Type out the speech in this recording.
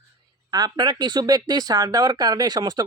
আপনারা কিছু ব্যক্তি ছাড় দেওয়ার কারণে এই সমস্ত।